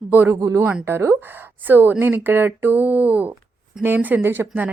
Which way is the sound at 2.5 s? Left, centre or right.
Right.